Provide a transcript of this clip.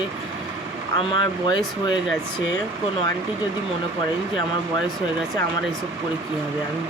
আমার বয়স হয়ে গেছে, কোনো আন্টি যদি মনে করেন যে আমার বয়স হয়ে গেছে, আমার এসব করে কী হবে, আমি।